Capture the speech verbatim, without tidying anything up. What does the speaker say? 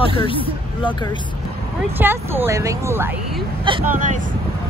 Lockers. Lockers. We're just living life. Oh, nice.